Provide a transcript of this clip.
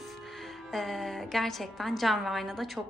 Gerçekten cam ve ayna da çok